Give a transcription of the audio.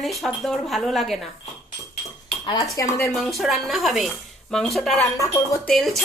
শব্দ ওর ভালো লাগে না। আর আজকে আমাদের মাংস রান্না হবে। মাংসটা রান্না করব তেল।